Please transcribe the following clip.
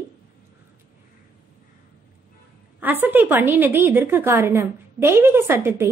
அசட்டை பண்ணினது இதற்கு காரணம். தெய்வீக சட்டத்தை